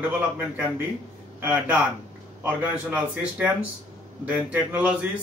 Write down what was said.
Development can be done. Organizational systems, then technologies.